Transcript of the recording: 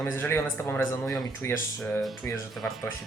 Natomiast jeżeli one z Tobą rezonują i czujesz, że te wartości